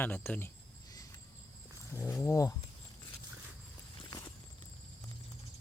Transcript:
แล้วตัวนี้ โอ้